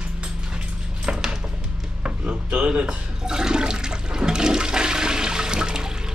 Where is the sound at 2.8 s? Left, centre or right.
Centre.